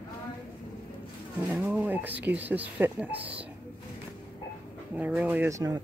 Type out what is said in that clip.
No Excuses Fitness. And there really is no